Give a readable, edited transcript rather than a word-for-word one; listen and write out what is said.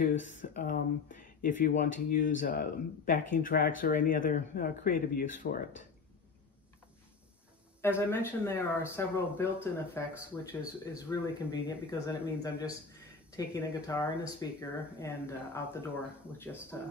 If you want to use backing tracks or any other creative use for it. As I mentioned, there are several built-in effects, which is really convenient because then it means I'm just taking a guitar and a speaker and out the door with just